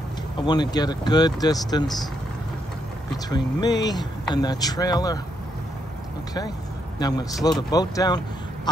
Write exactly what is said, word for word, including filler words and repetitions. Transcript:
I want to get a good distance between me and that trailer. Okay, now I'm gonna slow the boat down.